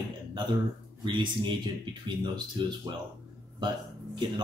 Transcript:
Another releasing agent between those two as well, but getting it